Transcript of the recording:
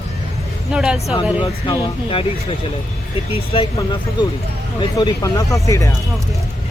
Noodles वगैरे. Noodles खावा, त्यासाठी स्पेशल आहे. ते 30ला एक, 50ला जोडी, सॉरी, 50ला सेट आहे हा. ओके.